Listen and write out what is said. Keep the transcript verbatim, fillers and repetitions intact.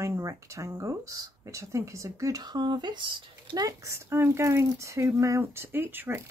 Rectangles, which I think is a good harvest. Next, I'm going to mount each rectangle.